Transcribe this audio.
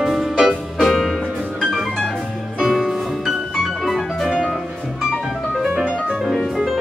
(no speech)